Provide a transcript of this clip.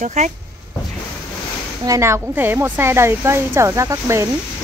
Cho khách. Ngày nào cũng thế, một xe đầy cây chở ra các bến.